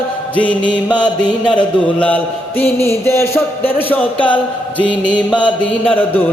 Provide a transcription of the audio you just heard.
যিনি মদিনার দুলাল, তিনি যে সত্যের সকাল, যিনি মদিনার দুলাল।